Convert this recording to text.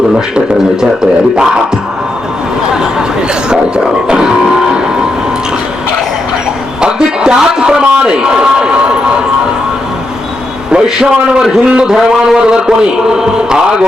नष्ट करण्याच्या तयारीत आहात. काय करावं? अगदी त्याचप्रमाणे वैष्णवांवर, हिंदू धर्मांवर जर कोणी आग.